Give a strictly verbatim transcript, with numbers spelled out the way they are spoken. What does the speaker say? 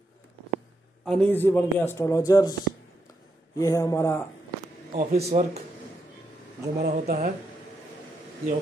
अनीस जी बन गया एस्ट्रोलॉजर। ये है हमारा ऑफिस वर्क जो हमारा होता है। ये।